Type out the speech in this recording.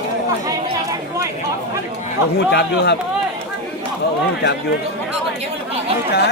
เขาหูจักอยู่ครับ เขาหูจักอยู่ หูจัก